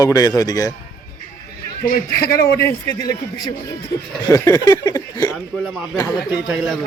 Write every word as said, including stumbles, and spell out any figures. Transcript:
উঠে গেছে ওইদিকে। তবে টাকাটা অডিয়েন্সকে দিলে খুব বেশি ভালো হতো। আমি করলাম আপনি হাজার টাকা থাকলে।